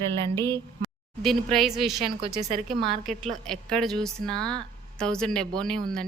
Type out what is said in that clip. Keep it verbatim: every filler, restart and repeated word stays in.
అండి. దీని ప్రైస్ విషయానికి వచ్చేసరికి మార్కెట్లో ఎక్కడ చూసినా థౌజండ్ ఎబోనే ఉందండి.